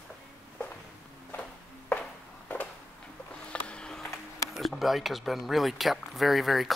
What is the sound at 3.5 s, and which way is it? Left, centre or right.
Sniff, centre.